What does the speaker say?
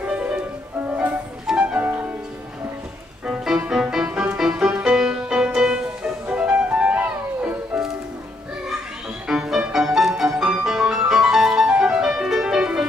(no speech)